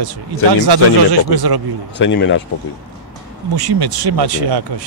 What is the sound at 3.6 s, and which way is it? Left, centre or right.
A man's voice, right.